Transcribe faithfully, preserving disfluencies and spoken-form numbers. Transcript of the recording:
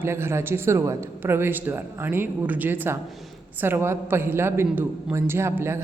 आपल्या घराची सुरुवात, प्रवेशद्वार आणि ऊर्जेचा सर्वात पहिला बिंदू म्हणजे आपल्या.